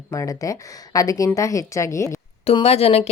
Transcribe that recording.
ಮಾಡುತ್ತೆ. ಅದಕ್ಕಿಂತ ಹೆಚ್ಚಾಗಿ ತುಂಬ ಜನಕ್ಕೆ.